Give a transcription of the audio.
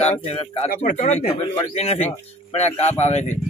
કાપ છે. હવે કાપ ખબર પડતી નથી, પણ આ કાપ આવે છે.